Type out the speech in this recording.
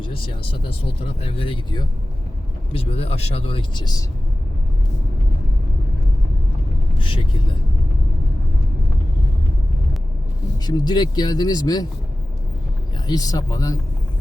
Yani zaten sol taraf evlere gidiyor. Biz böyle aşağı doğru gideceğiz. Şu şekilde. Şimdi direkt geldiniz mi? Ya hiç sapmadan.